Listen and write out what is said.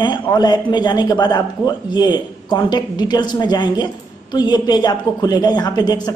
हैं। All app में जाने के बाद आपको ये कॉन्टैक्ट डिटेल्स में जाएंगे तो ये पेज आपको खुलेगा। यहाँ पे देख सकते।